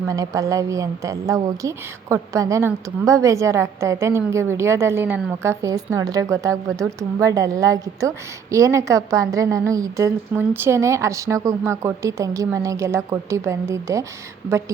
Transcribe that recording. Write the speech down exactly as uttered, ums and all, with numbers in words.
ಮನೆ ಪಲ್ಲವಿ ಅಂತ ಎಲ್ಲ ಹೋಗಿ ಕೊಟ್ಟು ಬಂದೆ. ನಂಗೆ ತುಂಬ ಬೇಜಾರಾಗ್ತಾಯಿದೆ. ನಿಮಗೆ ವಿಡಿಯೋದಲ್ಲಿ ನನ್ನ ಮುಖ ಫೇಸ್ ನೋಡಿದ್ರೆ ಗೊತ್ತಾಗ್ಬೋದು, ತುಂಬ ಡಲ್ಲಾಗಿತ್ತು. ಏನಕ್ಕಪ್ಪ ಅಂದರೆ ನಾನು ಇದಕ್ಕೆ ಮುಂಚೆನೇ ಅರಿಶಿನ ಕುಂಕುಮ ಕೊಟ್ಟು ತಂಗಿ ಮನೆಗೆಲ್ಲ ಕೊಟ್ಟು ಬಂದಿದ್ದೆ. ಬಟ್.